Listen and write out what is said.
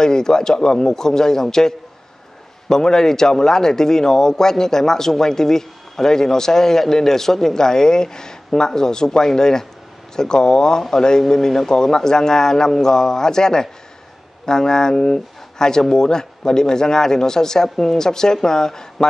Thì các bạn chọn vào mục không dây dòng trên. Bấm vào đây thì chờ một lát để tivi nó quét những cái mạng xung quanh tivi. Ở đây thì nó sẽ hiện lên đề xuất những cái mạng ở xung quanh ở đây này. Sẽ có ở đây bên mình đang có cái mạng Giang Nga 5GHz này, Giang Nga 2.4 này, và điện máy Giang Nga thì nó sắp xếp.